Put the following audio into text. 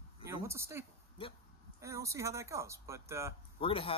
You know, what's a staple? Yep. And we'll see how that goes. But we're going to have.